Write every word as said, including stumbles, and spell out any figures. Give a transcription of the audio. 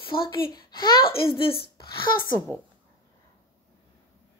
Fucking, how is this possible?